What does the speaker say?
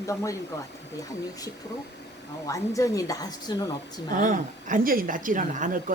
넘어진 것 같은데 한 60%? 완전히 날 수는 없지만. 완전히 낫지는 않을.